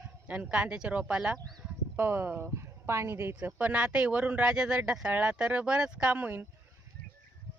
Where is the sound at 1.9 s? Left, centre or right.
Right.